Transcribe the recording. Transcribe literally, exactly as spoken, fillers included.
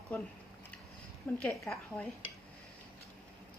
คน มันเกะกะหอย